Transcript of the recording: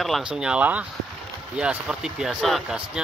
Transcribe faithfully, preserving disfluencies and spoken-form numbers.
Langsung nyala. Ya, seperti biasa gasnya.